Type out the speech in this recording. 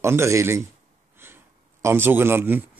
An der Reling, am sogenannten